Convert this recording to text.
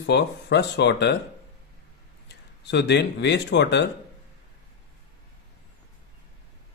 For fresh water. So then wastewater.